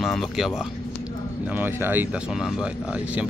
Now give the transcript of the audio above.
Aquí abajo. Déjame ver si ahí está sonando. Ahí siempre.